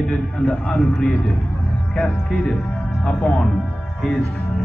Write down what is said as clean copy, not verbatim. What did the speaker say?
And the uncreated cascaded upon his.